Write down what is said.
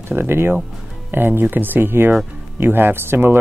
To the video, and you can see here you have similar.